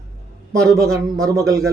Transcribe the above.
மருமகன் மருமகள்கள்.